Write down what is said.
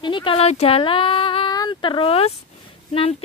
Ini kalau jalan terus nanti.